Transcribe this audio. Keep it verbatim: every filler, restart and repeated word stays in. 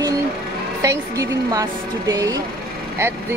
Thanksgiving Mass today at the